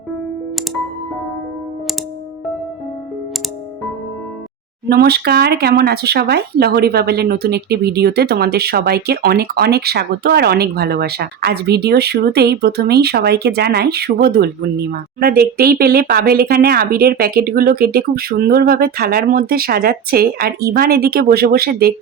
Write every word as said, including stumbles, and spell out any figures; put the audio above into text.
নমস্কার, কেমন আছো সবাই? লহরী পাভেলের নতুন একটি ভিডিওতে তোমাদের সবাইকে অনেক অনেক স্বাগত আর অনেক ভালোবাসা। আজ ভিডিওর শুরুতেই প্রথমেই সবাইকে জানাই শুভ দোল পূর্ণিমা। আমরা দেখতেই পেলে পাভেল এখানে আবিরের প্যাকেটগুলো কেটে খুব সুন্দরভাবে থালার মধ্যে সাজাচ্ছে, আর ইভান এদিকে বসে বসে দেখ।